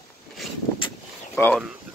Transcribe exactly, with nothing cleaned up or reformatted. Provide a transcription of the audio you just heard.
On.